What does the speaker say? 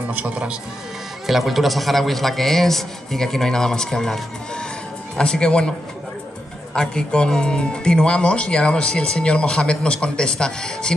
Nosotras, que la cultura saharaui es la que es y que aquí no hay nada más que hablar. Así que bueno, aquí continuamos y ahora vamos si el señor Mohamed nos contesta. Si